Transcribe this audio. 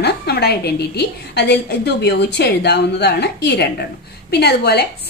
നമ്മുടെ ഐഡന്റിറ്റി. അതിൽ ഇത് ഉപയോഗിച്ച് എഴുതാവുന്നതാണ് ഈ രണ്ടെണ്ണം. പിന്നെ അതുപോലെ.